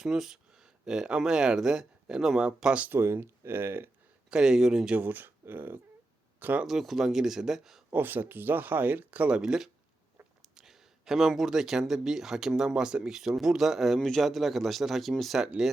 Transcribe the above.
Ama eğer de normal paslı oyun, kaleye görünce vur, kanatları kullan gelirse de offside tuzağı hayır kalabilir. Hemen buradayken de bir hakemden bahsetmek istiyorum. Burada mücadele arkadaşlar, hakemin sertliği.